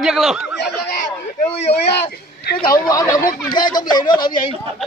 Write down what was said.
Nhất luôn. Cái vui á, cái cậu bỏ đạo quốc cái trong liền đó làm gì?